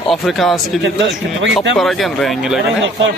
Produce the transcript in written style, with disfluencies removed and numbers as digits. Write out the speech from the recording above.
Африканский deydilar, shuni qop-qora ekan rangiligini.